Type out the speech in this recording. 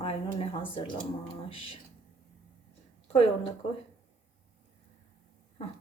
Aynur ne hazırlamış. Koy onu da koy. Hah.